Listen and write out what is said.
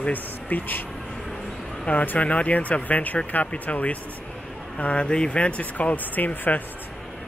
His speech to an audience of venture capitalists. The event is called SteemFest.